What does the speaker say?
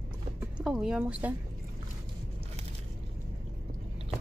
Oh, you're almost done.